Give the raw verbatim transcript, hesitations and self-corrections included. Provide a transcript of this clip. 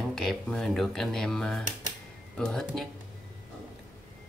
Kẹp được anh em ưa thích nhất.